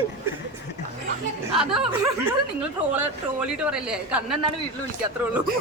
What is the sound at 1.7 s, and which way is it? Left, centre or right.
Speech, centre.